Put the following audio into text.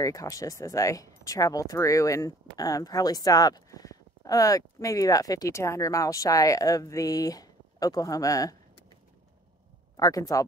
Very cautious as I travel through and probably stop maybe about 50 to 100 miles shy of the Oklahoma Arkansas.